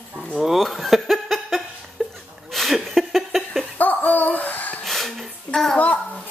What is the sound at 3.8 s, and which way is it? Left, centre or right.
Laughter, left.